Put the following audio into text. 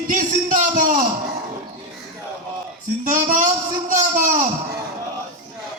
സിന്ദാബാദ്, സിന്ദാബാദ്, സിന്ദാബാദ്.